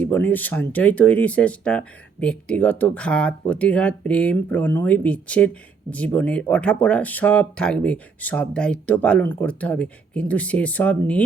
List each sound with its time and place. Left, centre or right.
0.0 s speech: centre